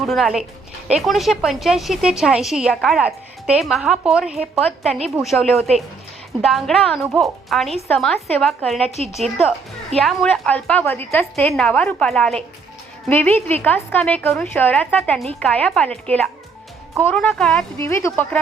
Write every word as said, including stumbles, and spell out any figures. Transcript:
निवडून आले. एकोणीसशे पंच्याऐंशी ते शहाऐंशी या काळात ते महापौर हे पद त्यांनी भूषवले होते. दांगडा अनुभव आणि समाजसेवा करण्याची जिद्द यामुळे अल्पावधीतच ते नावारूपाला आले. विविध विकास कामे करून शहराचा त्यांनी कायापालट केला. कोरोना काळात विविध उपक्रम.